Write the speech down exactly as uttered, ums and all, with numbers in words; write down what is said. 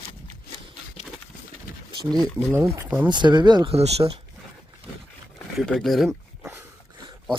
Şimdi bunların tutmamın sebebi arkadaşlar, köpeklerim.